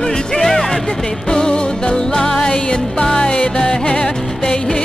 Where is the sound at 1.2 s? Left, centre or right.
Left.